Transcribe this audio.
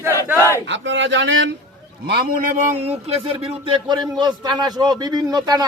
আপনারা জানেন মামুন এবং মুখলেসের বিরুদ্ধে করিমগঞ্জ থানা সহ বিভিন্ন থানা।